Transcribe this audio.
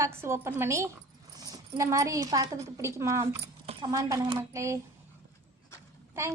Box open பண்ணி இந்த மாதிரி பார்க்கறதுக்கு பிடிக்குமா? கமெண்ட் பண்ணுங்கள் மக்களே. Thank.